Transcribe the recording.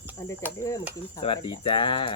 เอาเด้อจ้ะเด้อมากินข้าว สวัสดีจ้า